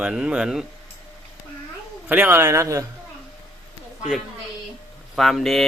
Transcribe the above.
อนเขาเรียกอะไรนะเธอ ที่จะ ฟาร์มเด